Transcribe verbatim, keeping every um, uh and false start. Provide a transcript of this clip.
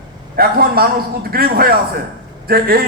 এখন মানুষ উদ্গ্রীব হয়ে আছে যে এই।